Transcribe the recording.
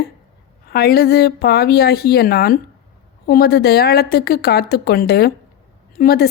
அழுது பாவியாகிய நான் உமது தயாளத்துக்கு காத்து கொண்டு உமது